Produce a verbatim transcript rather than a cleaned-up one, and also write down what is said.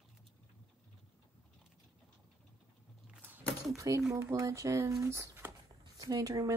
I played Mobile Legends today during my